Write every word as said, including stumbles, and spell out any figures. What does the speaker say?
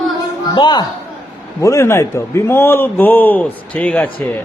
বাহ, বলিস নাই তো, বিমল ঘোষ, ঠিক আছে।